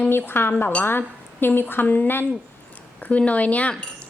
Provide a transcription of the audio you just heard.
ยังมีความแบบว่า ยังมีความแน่น คือเนยเนี่ย